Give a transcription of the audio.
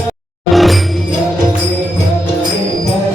(no speech)